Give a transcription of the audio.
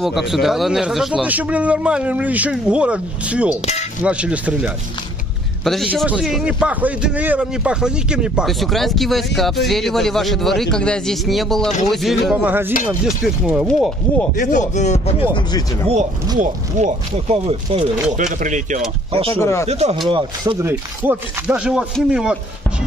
Как сюда ЛНР зашла. Конечно, да тут еще, блин, нормально, блин, еще город свел. Начали стрелять. Еще Подождите секундочку. Россией не пахло, и ДНРом не пахло, никем не пахло. То есть украинские войска обстреливали ваши дворы, когда здесь не было войск? Били по магазинам, где спиртное. Во, во, во, Это по местным жителям. Во, во, во, во, во. Что это прилетело? А что? Это град, смотри. Вот, даже вот сними вот.